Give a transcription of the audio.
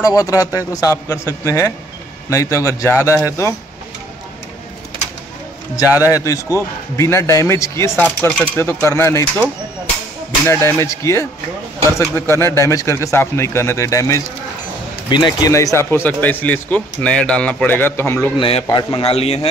बहुत रहता है तो साफ़ कर सकते हैं, नहीं तो अगर ज़्यादा है तो इसको बिना डैमेज किए साफ़ कर सकते हैं तो करना, नहीं तो बिना डैमेज किए कर सकते करना, डैमेज करके साफ़ नहीं करना। तो डैमेज बिना किए नहीं साफ़ हो सकता, इसलिए इसको नया डालना पड़ेगा। तो हम लोग नया पार्ट मंगा लिए हैं।